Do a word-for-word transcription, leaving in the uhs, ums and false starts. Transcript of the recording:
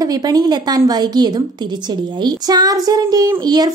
വിപണിയിലെത്താൻ വൈകിയതും തിരിച്ചടിയായി. ചാർജറിന്റെയും ഇയർ.